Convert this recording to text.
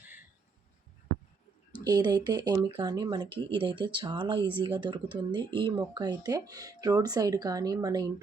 ఏదైతే ఏమి కానీ మనకి ఇదైతే చాలా ఈజీగా దొరుకుతుంది. ఈ మొక్క అయితే రోడ్ సైడ్ కానీ మన ఇంట్లో.